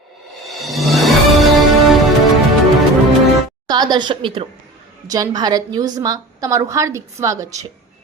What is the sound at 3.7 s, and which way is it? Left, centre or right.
A woman's voice, centre.